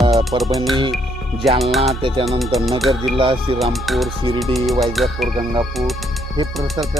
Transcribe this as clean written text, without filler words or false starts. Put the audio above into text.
परभणी, जालना, त्याच्यानंतर नगर जिल्हा, श्रीरामपूर, शिर्डी, वैजापूर, गंगापूर हे परिसर.